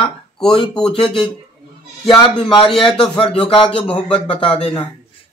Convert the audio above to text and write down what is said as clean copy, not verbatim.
कोई पूछे कि क्या बीमारी है तो सर झुका के मोहब्बत बता देना।